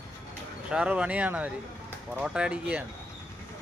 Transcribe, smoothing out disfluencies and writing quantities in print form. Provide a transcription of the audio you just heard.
ഉഷാറ് പണിയാണ് അവർ, പൊറോട്ട അടിക്കുകയാണ്.